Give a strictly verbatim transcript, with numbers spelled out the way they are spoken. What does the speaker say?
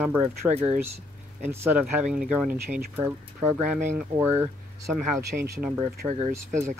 Number of triggers instead of having to go in and change pro programming or somehow change the number of triggers physically.